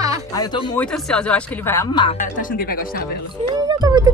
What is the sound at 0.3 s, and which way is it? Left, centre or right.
Speech, centre.